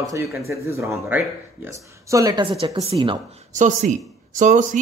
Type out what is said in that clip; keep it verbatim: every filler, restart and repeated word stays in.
Also you can say this is wrong, right? Yes. So let us check C now. So C. So C.